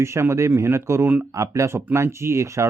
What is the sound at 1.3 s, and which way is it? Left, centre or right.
Speech, right.